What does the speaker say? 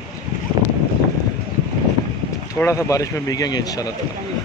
थोड़ा सा बारिश में भीगेंगे इंशाअल्लाह ताला।